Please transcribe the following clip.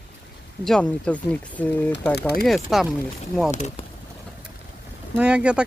Gdzie on mi to znikł z tego? Jest, tam jest, młody. No jak ja tak